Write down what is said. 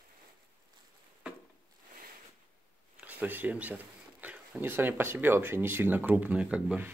170. Они сами по себе вообще не сильно крупные, как бы.